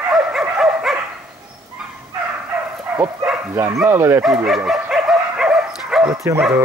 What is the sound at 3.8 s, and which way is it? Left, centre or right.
Speech, right.